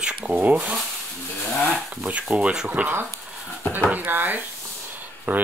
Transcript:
Кабачков. Да. Кабачковая, что хоть. Забираешь.